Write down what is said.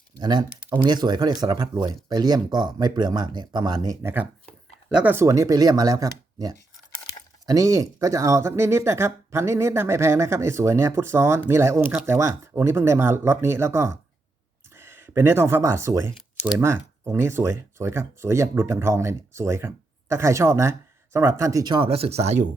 อันนั้นองค์นี้สวยเขาเรียกสารพัดรวยไปเลี่ยมก็ไม่เปลืองมากเนี่ยประมาณนี้นะครับ แล้วก็ส่วนนี้ไปเลี่ยมมาแล้วครับเนี่ย อันนี้ก็จะเอาสักนิดๆนะครับพันนิดๆนะไม่แพงนะครับไอ้สวยเนี่ยพุทธซ้อนมีหลายองค์ครับแต่ว่าองค์นี้เพิ่งได้มาล็อตนี้แล้วก็ เป็นเนื้อทองฟ้าบาทสวยสวยมาก องค์นี้สวยสวยครับ สวยอย่างดุจดังทองเลยเนี่ยสวยครับ ถ้าใครชอบนะสำหรับท่านที่ชอบและศึกษาอยู่